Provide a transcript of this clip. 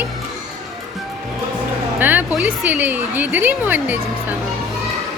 Ha, polis yeleği giydireyim mi anneciğim sana?